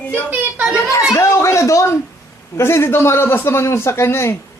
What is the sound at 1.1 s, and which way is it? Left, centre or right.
A child's voice, left.